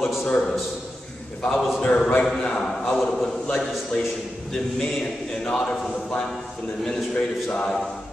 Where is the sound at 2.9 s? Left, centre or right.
Centre.